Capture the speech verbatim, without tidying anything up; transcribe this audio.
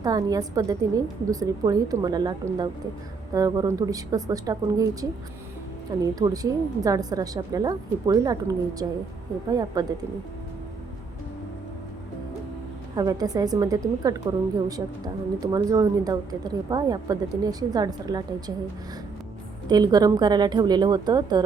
आणि याच पद्धतीने दुसरी पोळी तुम्हाला लाटून दाखवते. तर वरून थोडीशी खसखस टाकून घ्यायची आणि थोडीशी जाडसर अशी आपल्याला ही पोळी लाटून घ्यायची आहे. हे पहा, या पद्धतीने हव्या त्या साईजमध्ये तुम्ही कट करून घेऊ शकता आणि तुम्हाला जळून दावते. तर हे पहा, या पद्धतीने अशी जाडसर लाटायची आहे. तेल गरम करायला ठेवलेलं होतं तर.